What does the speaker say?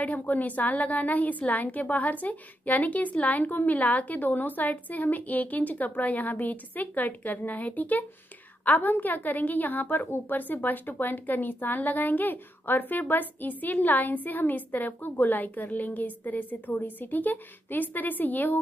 हमको निशान लगाना है इस लाइन के बाहर से, यानी कि इस लाइन को मिला के दोनों साइड से हमें 1 इंच कपड़ा यहाँ बीच से कट करना है, ठीक है। अब हम क्या करेंगे, यहाँ पर ऊपर से बस्ट पॉइंट का निशान लगाएंगे और फिर बस इसी लाइन से हम इस तरफ को गोलाई कर लेंगे इस तरह से थोड़ी सी, ठीक है। तो इस तरह से ये हो।